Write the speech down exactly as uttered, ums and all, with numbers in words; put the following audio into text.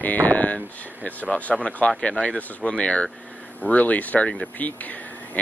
And it's about seven o'clock at night. This is when they are really starting to peak.